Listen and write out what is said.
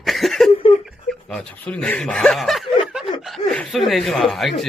아, 잡소리 내지 마. 잡소리 내지 마. 알지?